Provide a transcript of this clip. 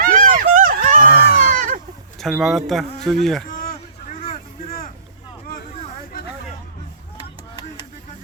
아, 잘 막았다, 수비야.